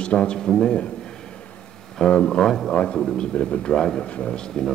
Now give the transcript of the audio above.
Started from there. I thought it was a bit of a drag at first, you know.